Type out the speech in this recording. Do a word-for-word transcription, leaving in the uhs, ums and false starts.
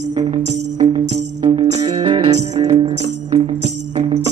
(no speech)